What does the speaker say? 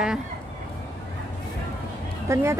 Ternyata.